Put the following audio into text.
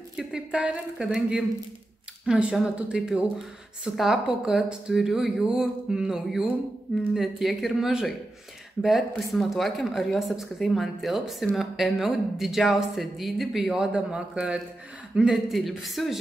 Kitaip tariant, kadangi šiuo metu taip jau sutapo, kad turiu jų naujų ne tiek ir mažai. Bet pasimatuokim, ar jos apskritai man tilps. Ėmiau didžiausią dydį, bijodama, kad netilpsiu.